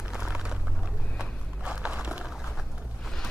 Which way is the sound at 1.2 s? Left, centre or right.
Centre.